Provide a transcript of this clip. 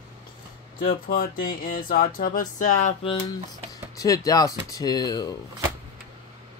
The report date is October 7th, 2002.